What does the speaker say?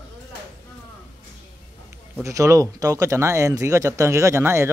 Ua tsaug lug rau koj cov nab es ntxiv koj cov taws kiag koj cov nab es.